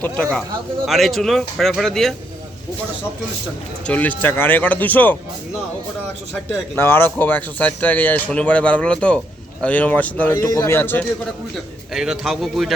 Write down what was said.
70 টাকা। আর এই চুনো ফেরা ফেরা দিয়ে? ওটা সব 40 টাকা। 40 টাকা। আর এ কটা 200? না, ও কটা 160 টাকা। না, আরও কম, 160 টাকা। কেজি। শনিবারে বাড়লো তো, ওই জন্য মাছের দাম একটু কমই আছে। কটা 20 টাকা। এইটা থাকবো 20 টাকা।